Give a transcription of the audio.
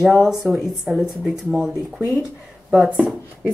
Gel, so it's a little bit more liquid, but it's